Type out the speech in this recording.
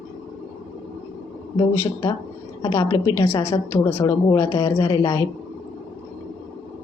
बघू शकता, आता आपल्या पिठाचा असा थोडा थोडा गोळा तयार झालेला आहे.